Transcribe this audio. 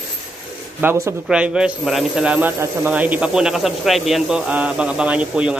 Bagong subscribers, maraming salamat. At sa mga hindi pa po nakasubscribe, yan po, abang-abangan nyo po yung